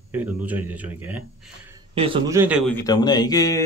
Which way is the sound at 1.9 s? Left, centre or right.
Centre.